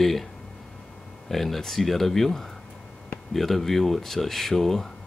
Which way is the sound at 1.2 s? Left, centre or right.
Centre.